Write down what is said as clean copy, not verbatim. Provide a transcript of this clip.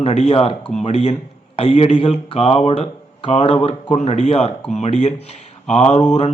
அடியார்க்கும் அடியேன். ஐயடிகள் காடவர்கோன் அடியார்க்கும் அடியேன். ஆரூரன்.